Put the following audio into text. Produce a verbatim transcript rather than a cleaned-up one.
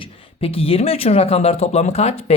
Peki yirmi üçün rakamları toplamı kaç?